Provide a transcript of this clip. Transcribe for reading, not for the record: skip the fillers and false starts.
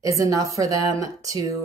is enough for them to